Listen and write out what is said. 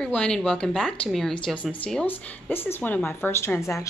Everyone, and welcome back to Mary's Deals and Steals. This is one of my first transactions.